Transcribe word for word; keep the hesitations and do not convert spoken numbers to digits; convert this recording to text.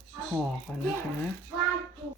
ห่อก่อนนะคะ